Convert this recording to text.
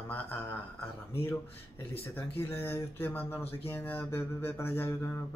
A Ramiro, él dice, tranquila, ya yo estoy llamando a no sé quién, ve, ve, ve para allá, yo también.